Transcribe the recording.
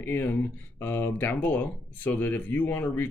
In down below so that if you want to reach